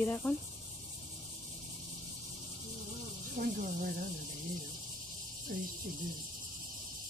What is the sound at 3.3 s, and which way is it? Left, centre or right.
Speech, right.